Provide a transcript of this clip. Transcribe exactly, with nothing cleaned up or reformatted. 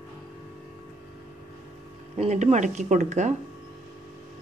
എന്നിട്ട് മടക്കി കൊടുക്കുക.